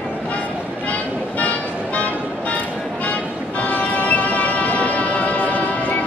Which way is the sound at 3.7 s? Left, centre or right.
Left.